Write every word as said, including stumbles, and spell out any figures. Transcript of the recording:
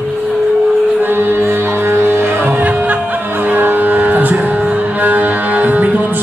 Takže v minulém.